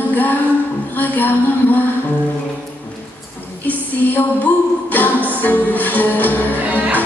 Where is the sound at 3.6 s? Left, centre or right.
Left.